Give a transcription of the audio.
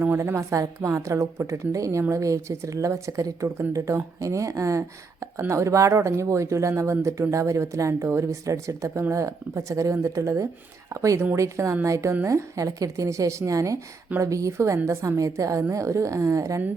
കൊണ്ട് തന്നെ മസാലക്ക് മാത്രമുള്ള ഉപ്പിട്ടിട്ടുണ്ട്. ഇനി നമ്മൾ വേവിച്ച് വെച്ചിട്ടുള്ള പച്ചക്കറി ഇട്ട് കൊടുക്കുന്നുണ്ട് കേട്ടോ. ഇനി ഒരുപാട് ഉടഞ്ഞു പോയിട്ടില്ല, എന്നാൽ വെന്തിട്ടുണ്ട്. ആ പരുവത്തിലാണ് കേട്ടോ ഒരു വിസിലടിച്ചെടുത്തപ്പോൾ നമ്മൾ പച്ചക്കറി വെന്തിട്ടുള്ളത്. അപ്പോൾ ഇതും കൂടി ഇട്ടിട്ട് നന്നായിട്ടൊന്ന് ഇളക്കിയെടുത്തതിന് ശേഷം ഞാൻ നമ്മൾ ബീഫ് വെന്ത സമയത്ത് അതിന് ഒരു 2